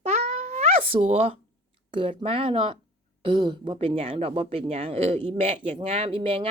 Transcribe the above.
ป๊าด สู เกิดมาเนาะ เออ บ่เป็นหยังดอก บ่เป็นหยัง เออ อีแม่อยากงาม อีแม่ง